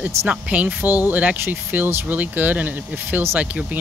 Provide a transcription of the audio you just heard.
It's not painful. It actually feels really good, and it feels like you're being